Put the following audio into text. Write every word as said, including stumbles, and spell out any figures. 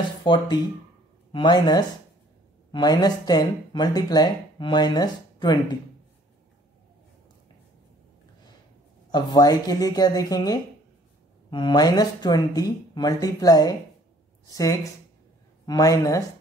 Forty minus minus ten multiply minus twenty. अब y के लिए क्या देखेंगे, minus twenty multiply six minus.